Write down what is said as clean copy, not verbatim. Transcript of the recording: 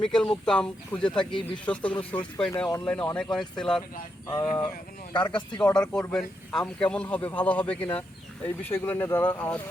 Chemical মুক্ত আম খুঁজে থাকি, বিশ্বস্ত কোনো সোর্স পাই না। অনলাইনে অনেক অনেক সেলার, কার কাছ থেকে অর্ডার করবেন, আম কেমন হবে, ভালো হবে কিনা, এই বিষয়গুলো নিয়ে যারা।